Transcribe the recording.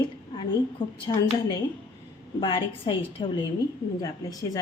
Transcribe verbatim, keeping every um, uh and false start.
आणि खूप छान झाले. बारीक साईज ठेवले मी, म्हणजे आपल्या शिजायला.